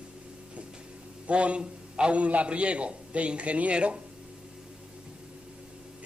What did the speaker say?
Pon a un labriego de ingeniero.